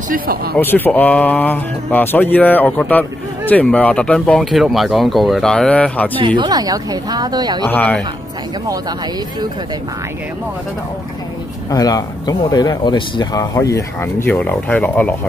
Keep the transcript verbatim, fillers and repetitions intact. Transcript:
舒服啊！好舒服啊！嗱，所以咧，我覺得即係唔係話特登幫 Klook 賣廣告嘅，但係咧，下次可能有其他都有呢啲咁嘅行程，咁我就喺 Feel 佢哋買嘅，咁我覺得都 OK。係啦。咁我哋咧，我哋試下可以行呢條樓梯落一落去。